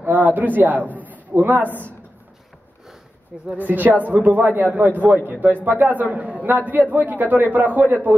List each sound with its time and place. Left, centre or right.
0.1 s a man's voice: right
0.9 s a sound: right
1.7 s speech: left
3.5 s a man's voice: right